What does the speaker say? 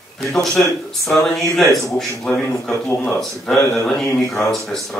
При том, что страна не является, в общем, плавильным котлом нации, да, она не иммигрантская страна.